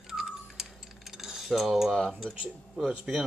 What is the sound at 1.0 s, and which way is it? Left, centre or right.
Cutlery, centre.